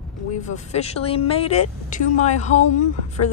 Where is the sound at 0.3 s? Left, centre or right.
Centre.